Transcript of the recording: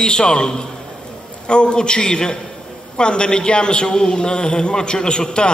I soldi. O cucire, quando ne chiamo su uno, mo ce ne sono tanti.